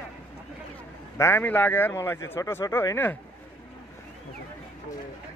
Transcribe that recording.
दामी लाग्यो यार मलाई चाहिँ, छोटो छोटो होइन।